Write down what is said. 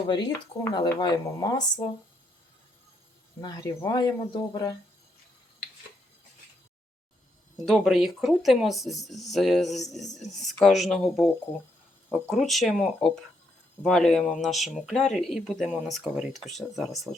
Сковорідку, наливаємо масло, нагріваємо добре. Добре їх крутимо з кожного боку, обкручуємо, обвалюємо в нашому клярі і будемо на сковорідку зараз ложити.